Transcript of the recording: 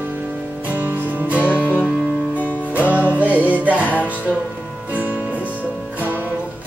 Sitting barefoot in front of a dime store. It's so cold.